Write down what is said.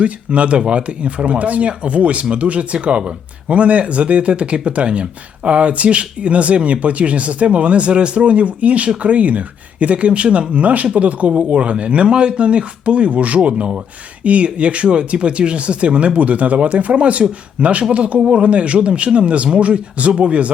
Надавати інформацію. Питання восьме, дуже цікаве. Ви мене задаєте таке питання. А ці ж іноземні платіжні системи, вони зареєстровані в інших країнах. І таким чином наші податкові органи не мають на них впливу жодного. І якщо ті платіжні системи не будуть надавати інформацію, наші податкові органи жодним чином не зможуть зобов'язати.